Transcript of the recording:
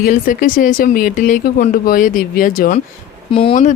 ചികിത്സയ്ക്ക് ശേഷം വീട്ടിലേക്ക് കൊണ്ടുപോയ ദിവ്യ ജോൺ 3.